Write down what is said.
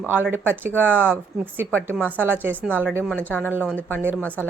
Already పచ్చిగా mixie పట్టి మసాలా చేసింది ఆల్రెడీ మన ఛానల్లో ఉంది పన్నీర్ మసాలా.